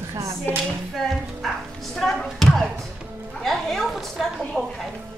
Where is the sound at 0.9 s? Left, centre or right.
Centre.